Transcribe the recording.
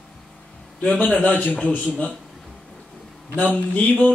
Tua ahih manin Lai Siangtho sungah nam nih bo